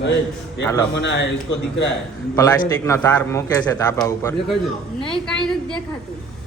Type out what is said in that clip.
હાલો. इसको दिख रहा है. પ્લાસ્ટિક નો તાર મૂકે છે ધાબા ઉપર. દેખાય છે? નહીં, કાંઈ નથી દેખાતું.